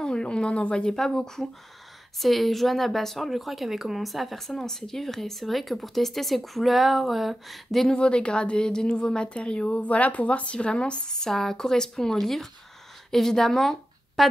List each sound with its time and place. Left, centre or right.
0.0 s speech: left
2.1 s a woman's voice: centre
7.9 s a woman's voice: left; by 14.2 s centre